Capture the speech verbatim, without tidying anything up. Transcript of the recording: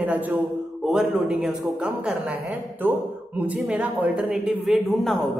मेरा जो ओवरलोडिंग है उसको कम करना है तो मुझे मेरा ऑल्टरनेटिव वे ढूंढना होगा।